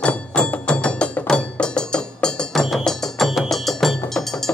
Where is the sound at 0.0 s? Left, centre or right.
Centre.